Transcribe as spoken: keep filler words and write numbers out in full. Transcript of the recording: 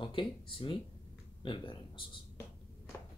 Okay، semimembranosus.